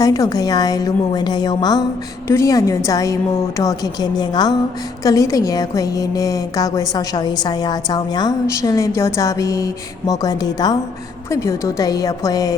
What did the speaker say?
ိုင်းထုံခရိုင်လူမှုဝန်ထမ်းရုံးမှာဒုတိယညွှန်ကြားရေးမှူးဒေါ်ခင်ခင်မြင့်ကကလေးသူငယ်အခွင့်အရေးနှင့်ကာကွယ်စောင့်ရှောက်ရေးဆိုင်ရာအကြောင်းများရှင်းလင်းပြောကြားပြီးမော်ကွန်းဒေသဖွံ့ဖြိုးတိုးတက်ရေးအဖွဲ့။